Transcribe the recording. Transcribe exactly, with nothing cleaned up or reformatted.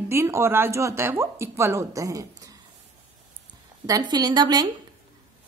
दिन और रात जो होता है वो इक्वल होते हैं। Then fill in the blank.